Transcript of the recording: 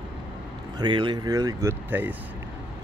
Really, really good taste.